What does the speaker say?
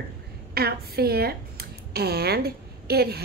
outfit, and it